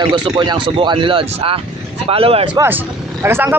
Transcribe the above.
Ang gusto po niyang subukan ni Lods. Ah, sa followers, boss. Taga saan ka?